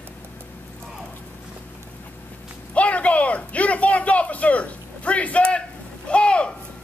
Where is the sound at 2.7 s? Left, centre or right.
Left.